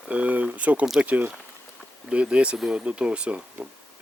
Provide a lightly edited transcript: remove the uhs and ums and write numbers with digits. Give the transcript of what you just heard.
Все в комплекті дається до того всього.